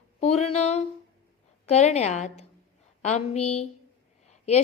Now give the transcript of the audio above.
पूर्ण करण्यात आम्ही.